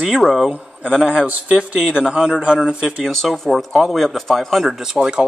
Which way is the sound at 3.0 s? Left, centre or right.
Centre.